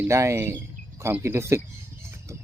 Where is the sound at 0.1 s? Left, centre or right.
Right.